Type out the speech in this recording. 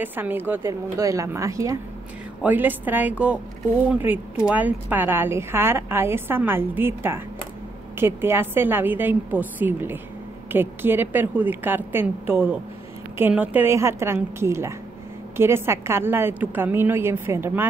Amigos del mundo de la magia, hoy les traigo un ritual para alejar a esa maldita que te hace la vida imposible, que quiere perjudicarte en todo, que no te deja tranquila, quiere sacarla de tu camino y enfermar.